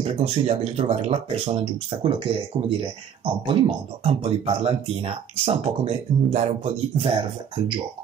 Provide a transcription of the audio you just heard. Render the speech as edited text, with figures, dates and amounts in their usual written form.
Sempre consigliabile trovare la persona giusta, quello che, come dire, ha un po' di modo, ha un po' di parlantina, sa un po' come dare un po' di verve al gioco.